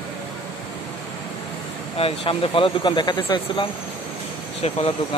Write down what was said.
সামনে ফলের দোকান দেখাতে চাইছিলাম, সে ফলের দোকান।